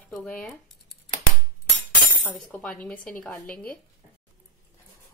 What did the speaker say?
हो गए हैं। अब इसको पानी में से निकाल लेंगे।